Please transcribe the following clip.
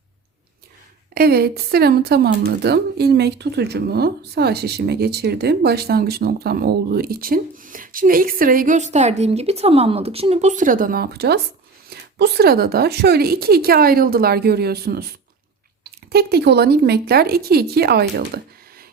Evet, sıramı tamamladım. İlmek tutucumu sağ şişime geçirdim. Başlangıç noktam olduğu için. Şimdi ilk sırayı gösterdiğim gibi tamamladık. Şimdi bu sırada ne yapacağız? Bu sırada da şöyle 2 2 ayrıldılar, görüyorsunuz. Tek tek olan ilmekler 2 2 ayrıldı.